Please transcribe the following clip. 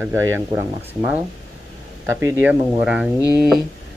Yang kurang maksimal, tapi dia mengurangi.